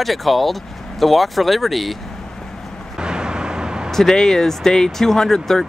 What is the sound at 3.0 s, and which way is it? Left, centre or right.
Vehicle, centre.